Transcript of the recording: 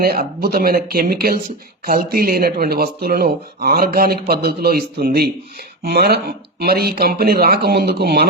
అద్భుతమైన కెమికల్స్, కల్తీ లేనటువంటి వస్తువులను ఆర్గానిక్ పద్ధతిలో ఇస్తుంది. మరి ఈ కంపెనీ రాకముందుకు మన